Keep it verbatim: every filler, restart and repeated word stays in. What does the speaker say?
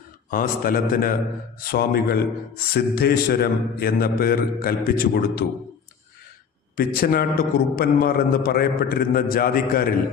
ആ സ്ഥലത്തിന് സ്വാമികൾ സിദ്ധേശ്വരം എന്ന പേർ കൽപ്പിച്ചുകൊടുത്തു. പിച്ചനാട്ടു കുറുപ്പന്മാർ എന്ന് പറയപ്പെട്ടിരുന്ന ജാതിക്കാരിൽ.